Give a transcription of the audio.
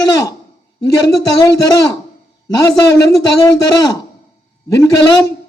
இங்க இருந்து தகவல் தரோம், நாசாவில இருந்து தகவல் தரோம். விண்கலம்.